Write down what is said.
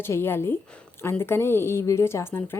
చెయ్యాలి. అందుకని ఈ వీడియో చేస్తున్నాను ఫ్రెండ్స్.